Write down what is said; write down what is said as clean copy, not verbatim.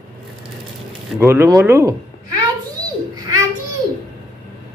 Golu Molu. हाँ जी, हाँ जी।